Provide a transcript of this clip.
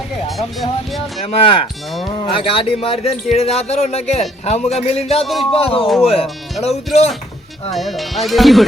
એમાં આ ગાડી મારી દે ને ચેડે જાતો રહો, નકે ઠામુકા મેલીને જાતો રહીશ પાછો. ઓવે હેડો ઉતરો. હા, હેડો. આ.